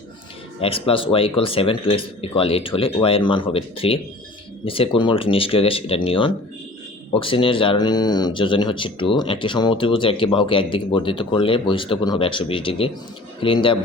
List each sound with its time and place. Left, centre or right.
0.6 s speech: centre